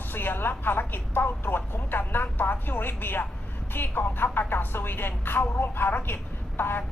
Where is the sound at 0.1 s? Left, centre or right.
Left.